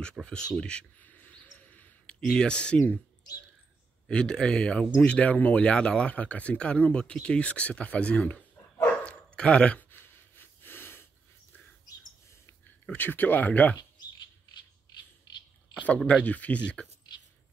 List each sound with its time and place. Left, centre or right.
0.2 s speech: centre
1.0 s bird: left
2.0 s speech: centre
4.1 s speech: centre
9.0 s dog: centre
9.8 s a sound: left
12.9 s speech: left
16.1 s speech: left